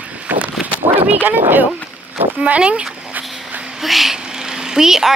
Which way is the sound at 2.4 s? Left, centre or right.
Right.